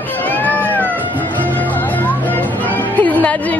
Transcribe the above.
He's nudging.